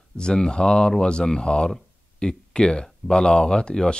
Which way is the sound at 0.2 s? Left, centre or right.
Centre.